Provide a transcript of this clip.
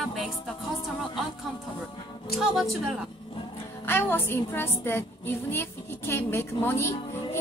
Makes the customer uncomfortable. How about you, Bella? I was impressed that even if he can't make money, he